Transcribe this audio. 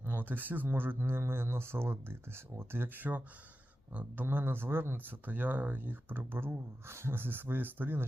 От, і всі зможуть ними насолодитись. От, і якщо до мене звернуться, то я їх приберу зі своєї сторіночки.